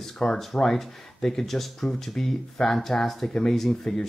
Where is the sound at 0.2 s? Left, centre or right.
Left.